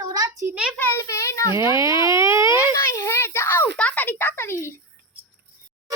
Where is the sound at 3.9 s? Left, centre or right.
Left.